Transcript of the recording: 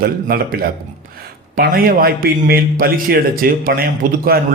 നടപ്പിലാക്കും. പണയ വായ്പയിന്മേൽ പലിശയടച്ച് പണയം പുതുക്കാനുള്ള